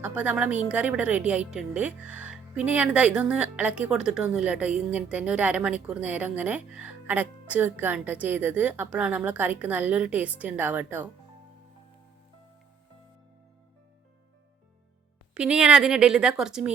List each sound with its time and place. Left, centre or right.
0.0 s a woman's voice: centre
15.4 s a woman's voice: centre